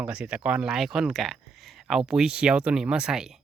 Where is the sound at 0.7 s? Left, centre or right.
Centre.